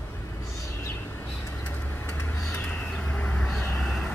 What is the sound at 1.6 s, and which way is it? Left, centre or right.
Vehicle, left.